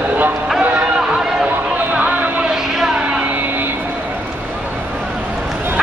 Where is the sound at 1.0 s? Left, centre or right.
Centre.